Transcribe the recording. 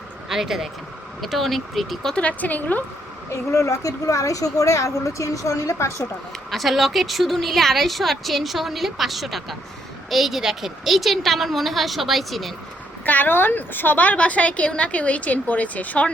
আর এটা দেখেন, এটা অনেক প্রিটি। কত রাখছেন এগুলো? এগুলো লকেটগুলো 250 করে, আর হলো চেন সহ নিলে 500 টাকা। আচ্ছা, লকেট শুধু নিলে 250 আর চেন সহ নিলে 500 টাকা। এই যে দেখেন, এই চেনটা আমার মনে হয় সবাই চিনেন, কারণ সবার বাসায় কেউ না কেউ এই চেন পরেছে। স্বর্ণ।